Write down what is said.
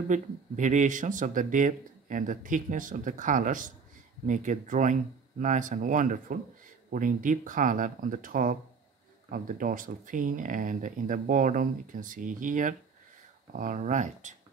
Bit variations of the depth and the thickness of the colors make a drawing nice and wonderful. Putting deep color on the top of the dorsal fin and in the bottom you can see here. All right.